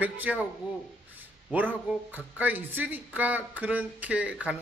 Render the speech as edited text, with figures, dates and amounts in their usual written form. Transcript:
백지하고 월하고 가까이 있으니까 그렇게 가는.